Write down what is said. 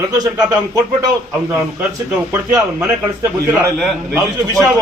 Resolution copy ಅವ್ನು ಕೊಟ್ಬಿಟ್ಟು ಅವ್ನು ಕರ್ಸಿ ಕೊಡ್ತೀಯ, ಅವ್ನ ಮನೆ ಕಳಿಸ್ತೇ ಗೊತ್ತಿಲ್ಲ. ಅವ್ನಿಗೆ ವಿಷಯ.